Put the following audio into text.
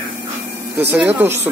Ты советуешь?